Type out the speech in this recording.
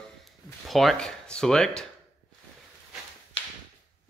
Pike Select.